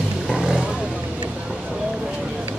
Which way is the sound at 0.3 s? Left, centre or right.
Centre.